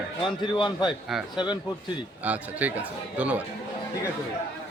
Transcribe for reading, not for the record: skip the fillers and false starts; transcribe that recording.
1315743। আচ্ছা, ঠিক আছে, ধন্যবাদ। ঠিক আছে ভাই।